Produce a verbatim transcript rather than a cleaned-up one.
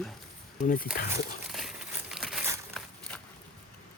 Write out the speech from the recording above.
มันเป็นสีเทา